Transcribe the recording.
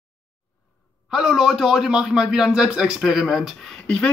Hallo Leute, heute mache ich mal wieder ein Selbstexperiment. Ich will